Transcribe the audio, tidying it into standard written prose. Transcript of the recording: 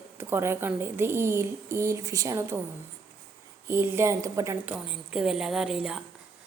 ഇത് കുറേ കണ്ട്. ഇത് ഈൽ ഫിഷാണ് തോന്നുന്നത്. ഈലിന്റെ അതിനകത്ത് തോന്നുന്നത്, എനിക്ക് വല്ലാതെ അറിയില്ല.